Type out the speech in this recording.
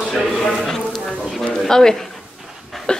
Oh ja.